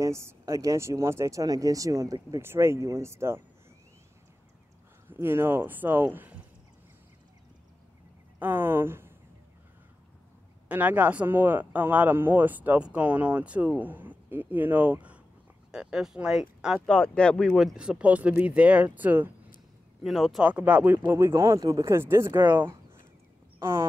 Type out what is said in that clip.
against you once they turn against you and betray you and stuff. You know, so, and I got a lot of more stuff going on too. You know, it's like I thought that we were supposed to be there to, you know, talk about what we're going through, because this girl,